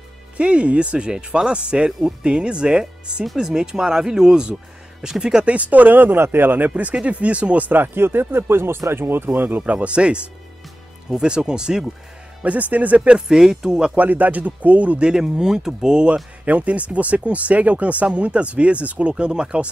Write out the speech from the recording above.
Que isso, gente, fala sério, o tênis é simplesmente maravilhoso. Acho que fica até estourando na tela, né? Por isso que é difícil mostrar aqui. Eu tento depois mostrar de um outro ângulo para vocês. Vou ver se eu consigo. Mas esse tênis é perfeito, a qualidade do couro dele é muito boa. É um tênis que você consegue alcançar muitas vezes colocando uma calça.